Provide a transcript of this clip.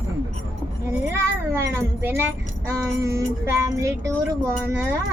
എല്ലാം വേണം. പിന്നെ ഫാമിലി ടൂർ പോകുന്നതും.